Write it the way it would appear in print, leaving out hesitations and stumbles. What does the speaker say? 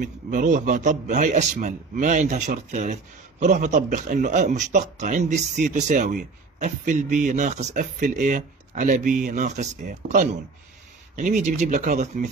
بروح بطبق، هاي أشمل ما عندها شرط ثالث، بروح بطبق انه مشتقة عند ال C تساوي F ال B ناقص F ال A على B ناقص A، قانون. يعني بيجي بيجيب لك هذا.